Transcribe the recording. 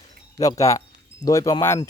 แล้วก็โดยประมาณ